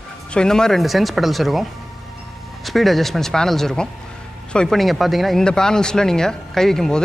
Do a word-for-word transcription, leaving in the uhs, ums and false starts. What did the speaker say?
So இந்த மாதிரி ரெண்டு சென்ஸ் பெடல்ஸ் இருக்கும், speed adjustments panels இருக்கும். ஸோ இப்போ நீங்கள் பார்த்தீங்கன்னா இந்த பேனல்ஸில் நீங்கள் கை வைக்கும்போது.